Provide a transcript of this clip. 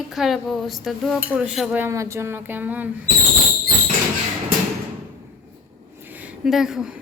খারাপ অবস্থা, দোয়া করো সবাই আমার জন্য, কেমন। দেখো।